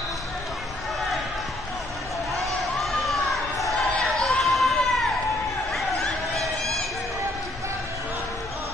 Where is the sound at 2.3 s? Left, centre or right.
Centre.